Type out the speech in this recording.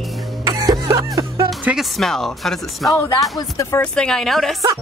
Take a smell. How does it smell? Oh, that was the first thing I noticed.